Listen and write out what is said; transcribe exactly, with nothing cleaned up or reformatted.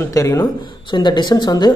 தெரியணும். ஸோ இந்த டிஸ்டன்ஸ் வந்து.